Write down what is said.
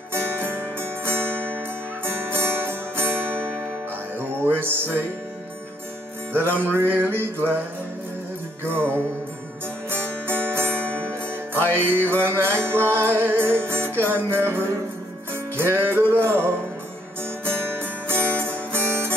I always say that I'm really glad you're gone. I even act like I never cared at all.